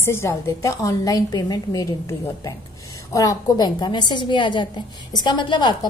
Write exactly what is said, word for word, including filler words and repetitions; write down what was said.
डाल देता है, online payment made into your bank, और आपको बैंक का मैसेज भी आ जाता है। इसका मतलब आपका।